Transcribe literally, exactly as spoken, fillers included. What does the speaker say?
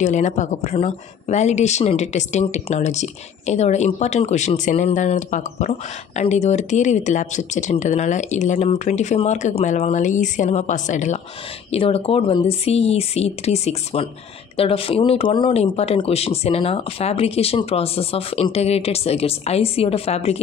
வீடியோவில் என்ன பார்க்க போகிறோம்னா validation and testing technology இதோட இம்பார்ட்டன்ட் கொஷின்ஸ் என்னென்னு தான் பார்க்க போகிறோம். அண்ட் இது ஒரு theory with lab சப்ஜெக்ட்ன்றதுனால இதில் நம்ம டுவெண்ட்டி ஃபைவ் மார்க்குக்கு மேலே வாங்கினாலே ஈஸியாக நம்ம பாஸ் ஆகிடலாம். இதோட கோட் வந்து CEC three six one. இதோட யூனிட் ஒன்னோட இம்பார்ட்டன்ட் கொஷின்ஸ் என்னென்னா fabrication process of integrated circuits, ஐசியோட fabrication.